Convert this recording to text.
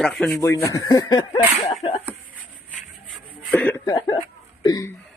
Construction boy na.